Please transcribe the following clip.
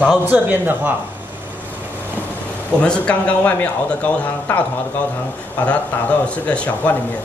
然后这边的话，我们是刚刚外面熬的高汤，大桶熬的高汤，把它打到这个小罐里面。